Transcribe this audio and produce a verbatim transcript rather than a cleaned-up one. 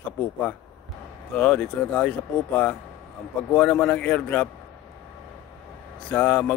Sa Pupa. So, dito na tayo sa Pupa. Ang pagkuha naman ng airdrop sa mag